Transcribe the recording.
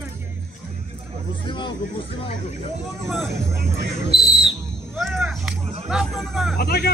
Пусни малко, пусни малко.